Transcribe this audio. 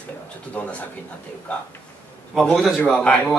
けど、ちょっとどんな作品になっているか。まあ僕たちはまあ今ま